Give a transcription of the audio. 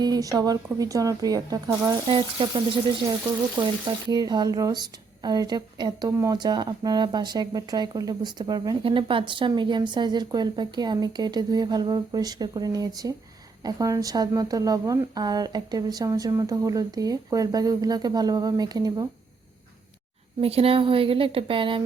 সবার খুবই জনপ্রিয় একটা খাবার। তাই আজকে আপনাদের সাথে শেয়ার করব কোয়েল পাখির ঝাল রোস্ট। আর এটা এত মজা, আপনারা বাসায় একবার ট্রাই করলে বুঝতে পারবেন। এখানে 5টা মিডিয়াম সাইজের কোয়েল পাখি আমি কেটে ধুয়ে ভালোভাবে পরিষ্কার করে নিয়েছি। এখন স্বাদ মতো লবণ আর 1 টেবিল চামচের মতো হলুদ দিয়ে কোয়েল পাখিগুলোকে ভালোভাবে মেখে নিব। মেখে নেওয়া হয়ে গেলে একটা প্যানে আমি